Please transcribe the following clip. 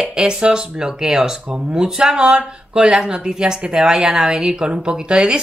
Esos bloqueos con mucho amor, con las noticias que te vayan a venir con un poquito de